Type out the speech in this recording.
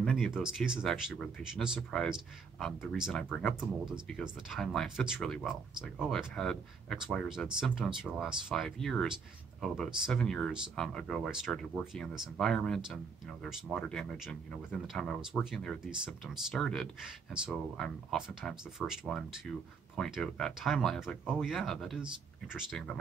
Many of those cases actually where the patient is surprised, the reason I bring up the mold is because the timeline fits really well. It's like, oh, I've had X, Y, or Z symptoms for the last 5 years. Oh, about 7 years ago, I started working in this environment, and there's some water damage, and within the time I was working there, these symptoms started. And so I'm oftentimes the first one to point out that timeline of like, oh yeah, that is interesting that